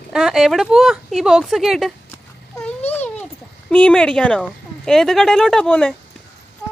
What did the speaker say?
ആ, എവിടെ പോവാ ഈ ബോക്സ് ഒക്കെ ആയിട്ട്? മീൻ മേടിക്കാനോ? ഏത് കടയിലോട്ടാ പോന്നേ?